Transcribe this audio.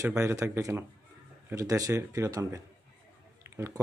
বাইরে থাকবে কেন? এটা দেশে ফেরত আনবেন।